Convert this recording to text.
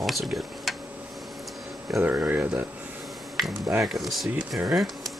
Also get the other area that on the back of the seat area.